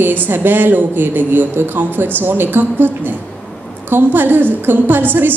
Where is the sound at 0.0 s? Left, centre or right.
Right.